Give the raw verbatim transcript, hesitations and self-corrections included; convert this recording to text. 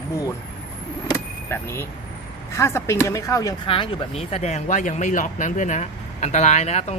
บูรณ์ แบบนี้ ถ้าสปริงยังไม่เข้ายังค้างอยู่แบบนี้แสดงว่ายังไม่ล็อกนั้นเพื่อนนะ อันตรายนะต้อง